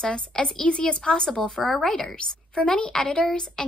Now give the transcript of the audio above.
As easy as possible for our writers. For many editors and